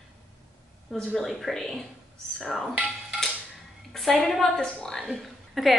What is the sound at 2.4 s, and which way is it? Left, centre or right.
Dishes, centre.